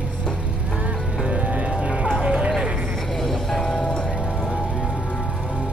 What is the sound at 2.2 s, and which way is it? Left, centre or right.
Music, right.